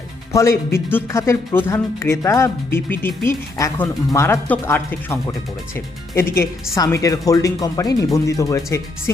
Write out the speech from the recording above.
ফলে বিদ্যুৎ খাতের প্রধান ক্রেতা বিপিডিপি এখন মারাত্মক আর্থিক সংকটে পড়েছে। এদিকে সামিটের হোল্ডিং কোম্পানি নিবন্ধিত হয়েছে।